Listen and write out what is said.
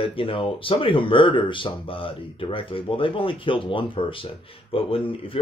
You know, somebody who murders somebody directly, well, they've only killed one person. But if you're